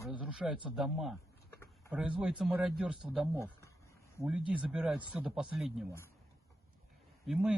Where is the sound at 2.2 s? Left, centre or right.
Centre.